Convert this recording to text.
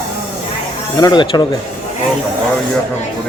എങ്ങനെയുണ്ട് കച്ചവടമൊക്കെ? ഈ വർഷം.